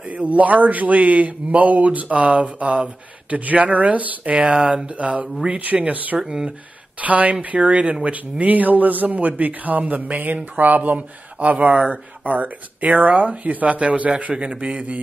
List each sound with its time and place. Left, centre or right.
0.0 s a man's voice: right
4.2 s a man's voice: right
6.1 s speech: centre
7.0 s a man's voice: right